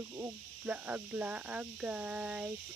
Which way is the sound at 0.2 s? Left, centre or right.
Centre.